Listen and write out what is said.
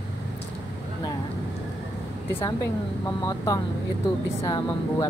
Nah, di samping memotong itu bisa membuat